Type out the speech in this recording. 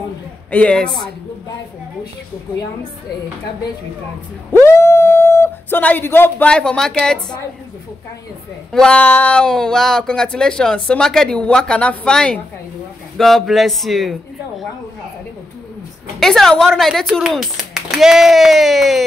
Yes. Now I dey go buy for bush, cocoyams, cabbage with plantain. Woo! So now you dey go buy for market? Buy goods for come here sef. Wow, wow, congratulations. So market dey waka na fine. Waka, e dey waka. God bless you. Instead of one room house, I dey for two rooms. Instead of one room, now you dey two rooms. Yay!